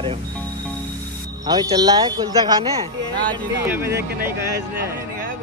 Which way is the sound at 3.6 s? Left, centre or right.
Centre.